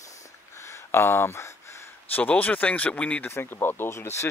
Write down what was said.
So those are things that we need to think about. Those are decisions.